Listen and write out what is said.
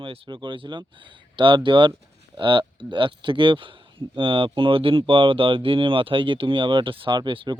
Spray করেছিলাম। তার দেওয়ার 1 থেকে 15 দিন পর 10 দিনের মাথায় গিয়ে তুমি আবার একটা সার্ফ স্প্রে।